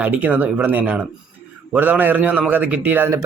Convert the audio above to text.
അടിക്കുന്നതും ഇവിടെ നിന്ന് തന്നെയാണ്. ഒരു തവണ എറിഞ്ഞു, നമുക്കത് കിട്ടിയില്ല. അതിന്റെ.